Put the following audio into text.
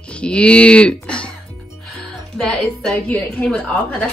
Cute. That is so cute. It came with all kinds. That's